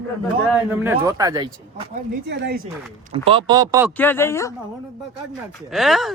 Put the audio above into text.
અમને જોતા જાય છે. નીચે જાય છે. પ પ પ ક્યાં જાય છે? હોનું કાઢ નાખશે. હે?